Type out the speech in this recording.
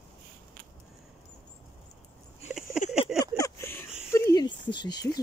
Прелесть. Слушай, еще.